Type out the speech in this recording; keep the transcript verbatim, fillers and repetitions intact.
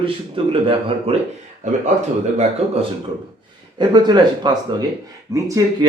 সূত্রগুলো ব্যবহার করে আমি অর্থবোধক বাক্য গঠন করব। এরপর চলে আসি পাঁচ নঙে, নিচের ক্রিয়া।